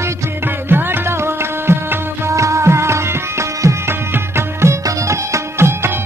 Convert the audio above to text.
چې دې لټومه.